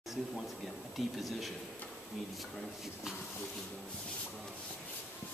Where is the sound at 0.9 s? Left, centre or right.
Centre.